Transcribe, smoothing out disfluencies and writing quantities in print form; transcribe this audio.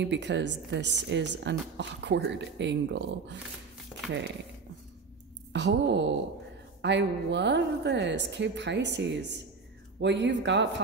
Because this is an awkward angle. Okay. Oh, I love this. Okay, Pisces. What you've got